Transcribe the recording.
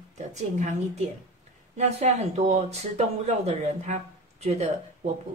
的健康一点。那虽然很多吃动物肉的人，他觉得我不。